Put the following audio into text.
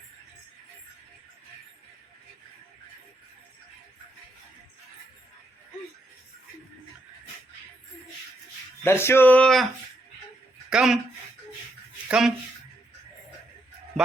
Darshu, come come.